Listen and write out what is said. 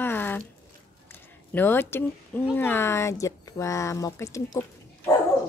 Nửa trứng vịt và một cái trứng cút.